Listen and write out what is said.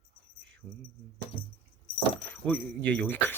슝. 얘 여기까지.